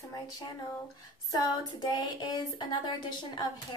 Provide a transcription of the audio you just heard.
To my channel. So today is another edition of Hair.